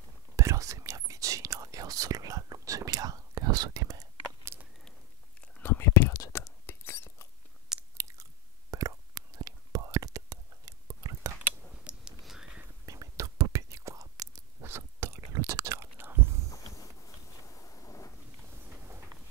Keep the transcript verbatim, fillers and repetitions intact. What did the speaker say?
Però se mi avvicino e ho solo la luce bianca su di me, non mi piace tantissimo. Però non importa, dai, non importa. Mi metto un po' più di qua, sotto la luce gialla.